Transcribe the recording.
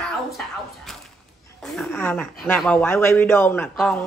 Xạo xạo xạo. À, nè, nè bà ngoại quay video nè con.